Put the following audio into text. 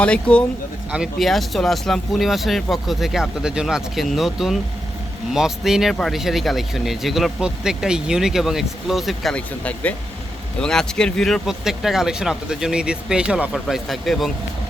আলাইকুম, আমি পিয়াস চলে আসলাম পূর্ণিমা শাড়ির পক্ষ থেকে আপনাদের জন্য আজকে নতুন মসলিনের পাটি শাড়ি কালেকশন নিয়ে, যেগুলো প্রত্যেকটা ইউনিক এবং এক্সক্লুসিভ কালেকশন থাকবে। এবং আজকের ভিডিওর প্রত্যেকটা কালেকশন আপনাদের জন্য ঈদ special offer price থাকবে এবং